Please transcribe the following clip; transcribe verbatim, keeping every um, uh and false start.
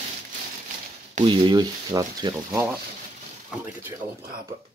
Oei, oei, oei, ik laat het weer al vallen. Dan moet ik het weer al oprapen.